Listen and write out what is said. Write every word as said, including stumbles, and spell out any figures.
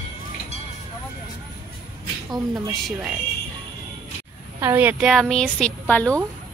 ওম নমঃ শিৱায়। আৰু ইয়াতে আমি চিট পালোঁ।